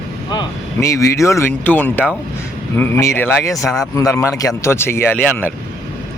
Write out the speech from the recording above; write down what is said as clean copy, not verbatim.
మీ వీడియోలు వింటూ ఉంటాం, మీరు ఇలాగే సనాతన ధర్మానికి ఎంతో చెయ్యాలి అన్నారు.